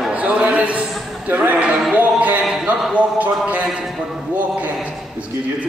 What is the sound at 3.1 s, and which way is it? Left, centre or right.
Speech, right.